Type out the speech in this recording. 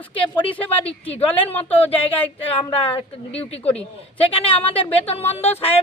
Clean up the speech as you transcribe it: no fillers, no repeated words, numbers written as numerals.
পরিষেবা দিচ্ছি, জলের মতো জায়গায় আমরা ডিউটি করি, সেখানে আমাদের বেতন বন্ধ। সাহেব।